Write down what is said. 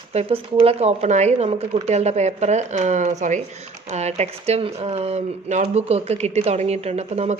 അപ്പോൾ ഇപ്പോൾ സ്കൂളൊക്കെ ഓപ്പണായി, നമുക്ക് കുട്ടികളുടെ ടെക്സ്റ്റും നോട്ട്ബുക്കും ഒക്കെ കിട്ടി തുടങ്ങിയിട്ടുണ്ട്. അപ്പോൾ നമുക്ക്